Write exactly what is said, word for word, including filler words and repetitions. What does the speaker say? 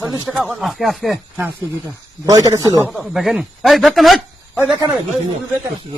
আজকে আজকে হ্যাঁ, আজকে যেটা। কয় টাকা ছিল? বেগেনি এই বেগ কেন?